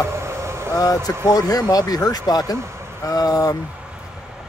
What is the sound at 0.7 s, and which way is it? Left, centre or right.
Speech, left.